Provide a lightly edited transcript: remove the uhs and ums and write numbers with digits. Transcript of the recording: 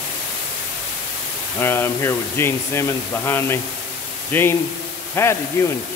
All right, I'm here with Gene Simmons behind me. Gene, how did you and